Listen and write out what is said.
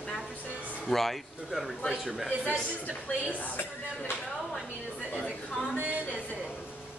Mattresses. Right. You've got to replace your mattress. Is that just a place for them to go? I mean, is it common? Is it?